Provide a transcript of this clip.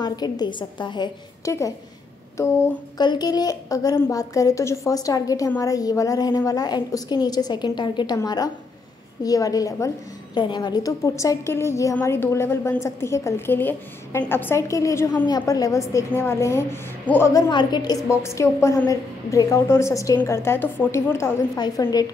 Market दे सकता है। ठीक है, तो कल के लिए अगर हम बात करें तो जो फर्स्ट टारगेट है हमारा ये वाला रहने वाला एंड उसके नीचे सेकंड टारगेट हमारा ये वाली लेवल रहने वाली। तो पुट साइड के लिए ये हमारी दो लेवल बन सकती है कल के लिए। And up side के लिए जो हम यहाँ पर लेवल्स देखने वाले हैं वो अगर मार्केट इस बॉक्स के ऊपर हमें ब्रेकआउट और सस्टेन करता है तो 44,500।